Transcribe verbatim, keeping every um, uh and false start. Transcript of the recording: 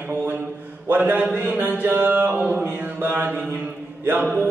والذين جاءوا من بعدهم.